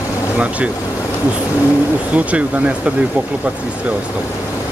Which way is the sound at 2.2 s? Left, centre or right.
Right.